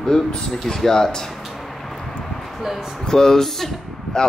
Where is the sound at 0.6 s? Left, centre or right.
Centre.